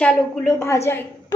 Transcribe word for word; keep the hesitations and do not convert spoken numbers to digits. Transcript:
আলুগুলো ভাজা একটু।